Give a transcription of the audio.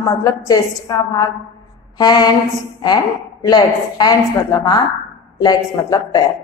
मतलब चेस्ट का भाग, hands and legs, hands मतलब हाथ, लेग्स मतलब पैर।